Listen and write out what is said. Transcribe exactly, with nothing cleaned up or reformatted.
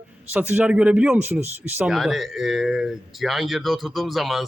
Satıcılar görebiliyor musunuz İstanbul'da? Yani e, Cihangir'de oturduğum zaman.